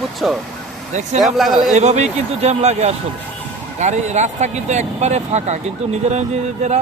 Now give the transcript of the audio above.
বুঝছো? দেখছেন, এভাবেই কিন্তু জ্যাম লাগে আসলে। গাড়ি রাস্তা কিন্তু একবারে ফাঁকা, কিন্তু নিজেরা নিজেরা।